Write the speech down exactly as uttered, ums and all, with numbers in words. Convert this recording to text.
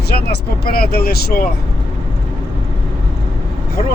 Вже нас попередили, що.